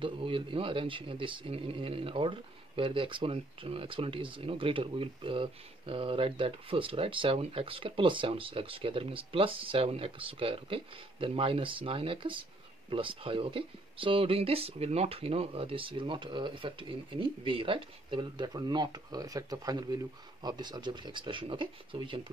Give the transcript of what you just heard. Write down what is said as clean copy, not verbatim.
We will arrange this in order where the exponent is greater. We will write that first, right? 7x square plus 7x square, that means plus 7x square, okay, then minus 9x plus 5, okay. So doing this will not this will not affect in any way, right? That will not affect the final value of this algebraic expression, okay. So we can put